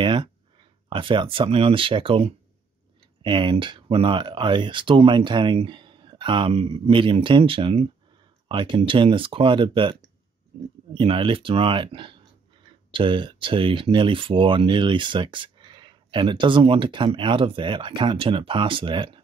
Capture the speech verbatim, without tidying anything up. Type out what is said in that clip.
I felt something on the shackle, and when I, I still maintaining um, medium tension, I can turn this quite a bit, you know, left and right to, to nearly four, nearly six, and it doesn't want to come out of that. I can't turn it past that.